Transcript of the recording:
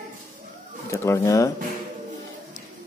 Saklarnya.